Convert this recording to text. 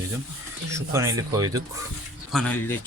Şu paneli koyduk. Paneli de.